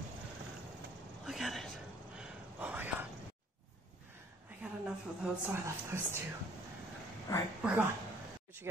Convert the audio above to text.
Look at it. Oh my god. I got enough of those, so I left those two. All right, we're gone.